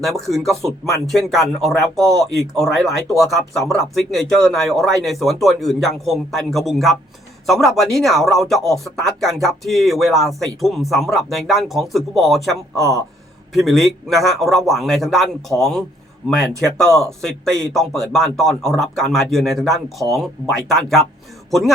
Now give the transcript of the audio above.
ในเมื่อคืนก็สุดมันเช่นกัน แล้วก็อีกหลายๆตัวครับสำหรับซิกเนเจอร์ในไร่ในสวนตัวอื่นยังคงเต็มกระบุงครับสำหรับวันนี้เนี่ยเราจะออกสตาร์ทกันครับที่เวลา4ทุ่มสำหรับในด้านของศึกฟุตบอลแชมป์ พรีเมียร์ลีกนะฮะระหว่างในทางด้านของแมนเชสเตอร์ซิตี้ต้องเปิดบ้านต้อนรับการมาเยือนในทางด้านของไบรตันครับผลงาน